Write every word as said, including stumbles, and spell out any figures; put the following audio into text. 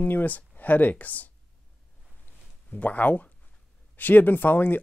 Continuous headaches. Wow. She had been following the